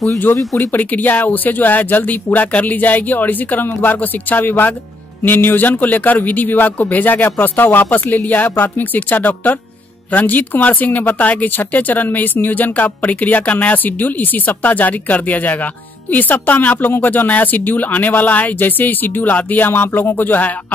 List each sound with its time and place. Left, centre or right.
0.6 s speech: left